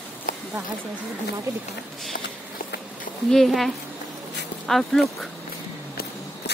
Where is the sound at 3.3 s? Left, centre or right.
Centre.